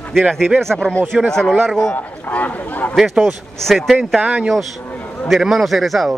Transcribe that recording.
De las diversas promociones a lo largo de estos 70 años de hermanos egresados.